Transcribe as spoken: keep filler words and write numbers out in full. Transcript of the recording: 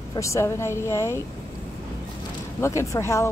for seven eighty-eight. Looking for Halloween.